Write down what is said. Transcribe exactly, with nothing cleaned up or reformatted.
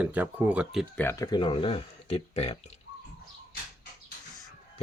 จับคู่ก็ติดแปดนะพี่น้องเด้อติดแปด